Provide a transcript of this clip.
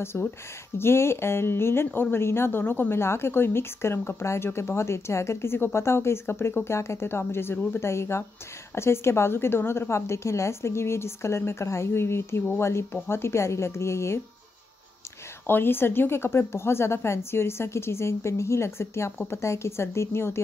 Suit. ये linen और मरीना दोनों को मिला के कोई मिक्स गर्म कपड़ा है जो कि बहुत ही अच्छा है। अगर किसी को पता हो कि इस कपड़े को क्या कहते हैं तो आप मुझे ज़रूर बताइएगा। अच्छा, इसके बाजू के दोनों तरफ आप देखें लेस लगी हुई है, जिस कलर में कढ़ाई हुई हुई थी वो वाली बहुत ही प्यारी लग रही है ये। और ये सर्दियों के कपड़े बहुत ज़्यादा फैंसी और इस तरह की चीज़ें इन पर नहीं लग सकती। आपको पता है कि सर्दी इतनी होती है।